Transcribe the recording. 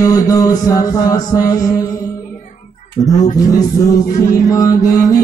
दो सफा से रूखी सूखी मांगने।